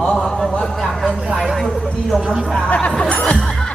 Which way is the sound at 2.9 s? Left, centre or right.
Left.